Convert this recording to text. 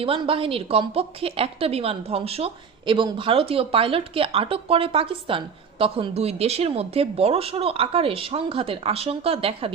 বিমান বাহিনীর কমপক্ষে একটা বিমান ধ্বংস এবং ভারতীয় পাইলটকে আটক করে পাকিস্তান, তখন দুই দেশের মধ্যে বড়সড় আকারে সংঘাতের আশঙ্কা দেখা।